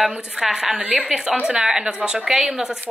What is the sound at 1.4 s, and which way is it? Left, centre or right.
A woman's voice, right.